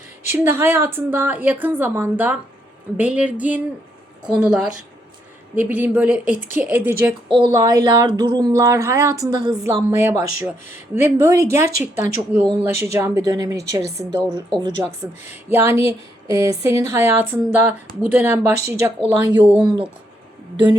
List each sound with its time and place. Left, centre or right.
0.3 s speech: centre
3.0 s a sound: centre
5.5 s speech: centre
14.8 s speech: centre
19.6 s speech: centre